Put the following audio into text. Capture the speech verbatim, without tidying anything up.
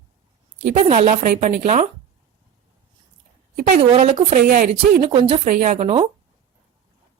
இப்போ இது நல்லா ஃப்ரை பண்ணிக்கலாம். இப்போ இது ஓரளவுக்கு ஃப்ரை ஆயிடுச்சு. இன்னும் கொஞ்சம் ஃப்ரை ஆகணும்.